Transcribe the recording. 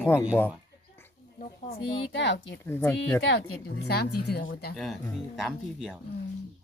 ฮ้องบอก 497 497 อยู่สามสี่เทื่อพุ่นจ้ะ เออ สี่สามสี่เที่ยว อืม